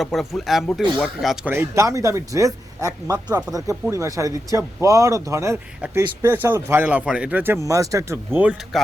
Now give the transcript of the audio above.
উপরে ফুল embroidery work কাজ করে। এই দামি দামি ড্রেস একমাত্র আপনাদেরকে পূর্ণিমা শাড়ি দিচ্ছে বড় ধরনের একটা special viral offer. এটা হচ্ছে মাস্টার্ড গোল্ড।